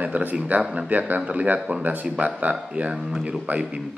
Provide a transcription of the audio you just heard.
Tersingkap, nanti akan terlihat pondasi bata yang menyerupai pintu.